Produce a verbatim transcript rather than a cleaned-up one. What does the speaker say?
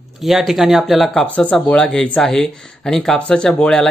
या ठिकाणी आपल्याला कापसाचा बोळा घ्यायचा आहे आणि कापसाच्या बोळ्याला.